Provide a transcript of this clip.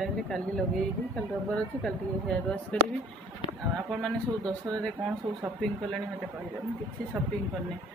କାଲି ଲଗେଇକି, କାଲି ରବିବାର ଅଛି, କାଲି ଟିକେ ହେୟାର ୱାଶ୍ କରିବି। ଆଉ ଆପଣମାନେ ସବୁ ଦଶହରାରେ କ'ଣ ସବୁ ସପିଂ କଲେଣି ମୋତେ କହିବେ। ମୁଁ କିଛି ସପିଂ କରିନି।